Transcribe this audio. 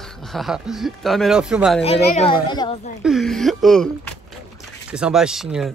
Então é melhor filmar, né? É melhor, vai. Ô, vocês são baixinhas.